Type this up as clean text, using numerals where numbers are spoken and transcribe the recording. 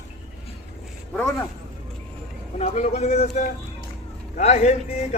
बरोबर ना? पण आपल्या लोकांचं कसं असतं, काय हेल्थी.